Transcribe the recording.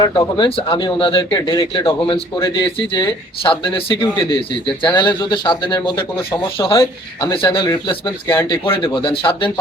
Documents আমি ওনাদেরকে directly documents করে দিয়েছি যে 7 দিনের সিকিউরিটি দিয়েছি যে চ্যানেলে যদি 7 দিনের মধ্যে কোনো সমস্যা হয় আমি channel replacement guarantee করে দেবো। দেন 7 দিন।